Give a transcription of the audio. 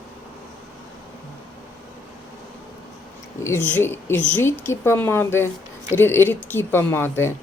І жидкі помади, рідкі помади.